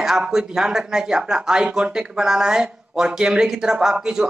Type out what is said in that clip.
आपको ध्यान रखना है कि अपना आई कांटेक्ट बनाना है और कैमरे की तरफ आपकी जो